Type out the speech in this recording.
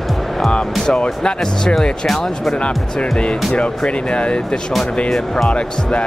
So not necessarily a challenge, but an opportunity, you know, creating additional innovative products that